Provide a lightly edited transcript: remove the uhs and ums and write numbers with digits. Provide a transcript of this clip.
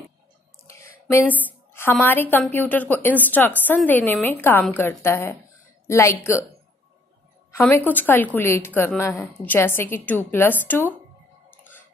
Means हमारे computer को instruction देने में काम करता है। लाइक हमें कुछ कैलकुलेट करना है, जैसे कि 2 + 2।